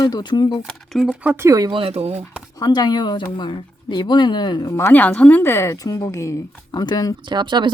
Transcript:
이번에도 중복 파티요. 이번에도 환장이요 정말. 근데 이번에는 많이 안 샀는데 중복이. 아무튼 제 앞샵에서.